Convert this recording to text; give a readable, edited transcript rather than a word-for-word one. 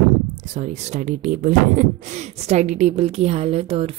Sorry, study table की हालत और।